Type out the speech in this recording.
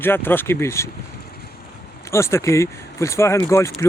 Бюджет трошки більший. Ось такий Volkswagen Golf Plus.